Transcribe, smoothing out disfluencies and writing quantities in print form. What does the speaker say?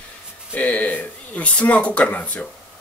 質問はここからなんですよ。